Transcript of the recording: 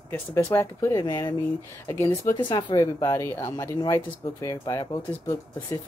That's the best way I could put it, man. I mean, again, this book is not for everybody. I didn't write this book for everybody. I wrote this book specifically.